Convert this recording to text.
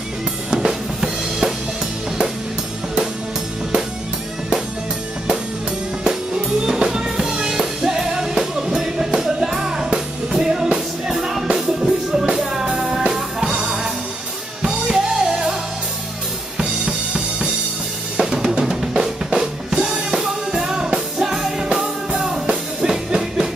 Ooh, you can't understand, you're gonna play me till I die. You can't understand, I'm just a peace loving guy. Oh yeah. Tie your mother down, tie your mother down. The big, big, big.